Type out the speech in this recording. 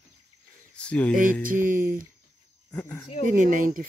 Sio yeye. 80. Hii ni 90.